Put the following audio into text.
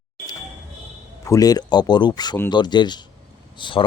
ফুলের অপরূপ সৌন্দর্যের।